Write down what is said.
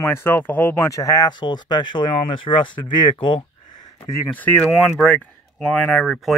Myself a whole bunch of hassle, especially on this rusted vehicle, because you can see the one brake line I replaced.